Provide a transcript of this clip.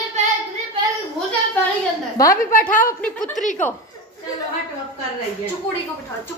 भाभी बैठाओ अपनी पुत्री को। चलो हटो, अब कर रही है। चुकुड़ी को बिठाओ।